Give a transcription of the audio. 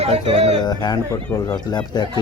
చూడండి, హ్యాండ్ పట్టుకోవాల్సి వస్తుంది, లేకపోతే.